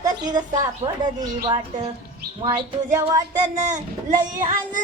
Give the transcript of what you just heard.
कशी ग सापडली वाट, माय तुझ्या वाटन लई अंग.